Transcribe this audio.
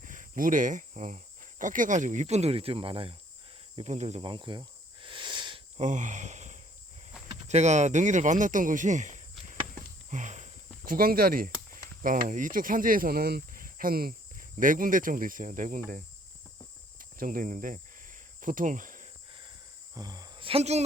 물에 깎여가지고 이쁜 돌이 좀 많아요. 이쁜 돌도 많고요. 제가 능이를 만났던 곳이 구강자리, 이쪽 산지에서는 한 네 군데 정도 있어요. 네 군데 정도 있는데 보통 산중.